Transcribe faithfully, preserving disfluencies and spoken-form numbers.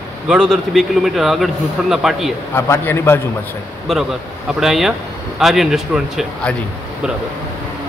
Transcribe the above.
ગળોદરથી બે કિલોમીટર આગળ જૂથળના પાટીએ. આ પાટિયાની બાજુમાં જ સાહેબ. બરાબર. આપણે અહીંયા આર્યન રેસ્ટોરન્ટ છે. હાજી. બરાબર.